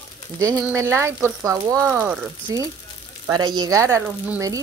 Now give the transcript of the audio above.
Déjenme like, por favor, ¿sí? Para llegar a los numeritos.